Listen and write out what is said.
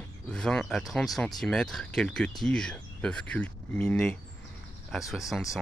20 à 30 cm, quelques tiges peuvent culminer à 60